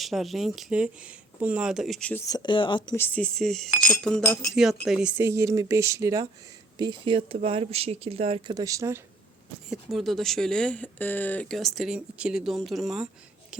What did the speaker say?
Renkli. Bunlar da 360 cc çapında, fiyatları ise 25 lira bir fiyatı var bu şekilde arkadaşlar. Evet, burada da şöyle göstereyim ikili dondurma.